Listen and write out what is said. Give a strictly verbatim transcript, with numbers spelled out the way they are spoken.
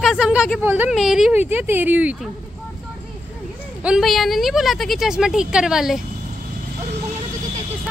कसम खा के बोल दे, मेरी हुई थी या तेरी हुई थी? उन भैया ने नहीं बोला था कि चश्मा ठीक करवा ले?